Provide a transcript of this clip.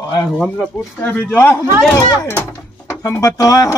आए हो, हम रपोट कर भी जाए, हम बताए।